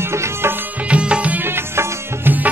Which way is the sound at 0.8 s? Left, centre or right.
Right.